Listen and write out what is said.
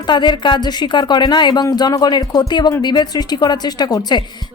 তাদের কাজ স্বীকার করে না এবং জনগণের ক্ষতি এবং বিভেদ সৃষ্টি করার চেষ্টা করছে।